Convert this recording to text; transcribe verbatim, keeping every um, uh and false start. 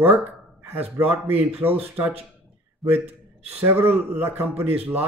Work has brought me in close touch with several companies.